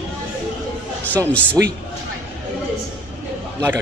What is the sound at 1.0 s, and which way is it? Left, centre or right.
Speech, centre.